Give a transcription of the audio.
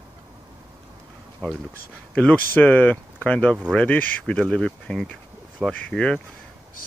How it looks. It looks kind of reddish with a little bit pink flush here.